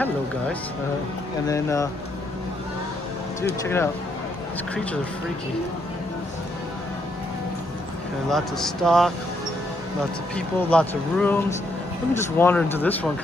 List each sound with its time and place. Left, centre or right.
1.5 s speech: centre
3.6 s speech: centre
8.3 s speech: centre
10.3 s speech: centre